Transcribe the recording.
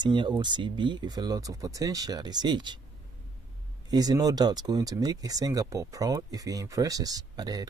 18-year-old CB with a lot of potential at his age. He is no doubt going to make Singapore proud if he impresses at the head.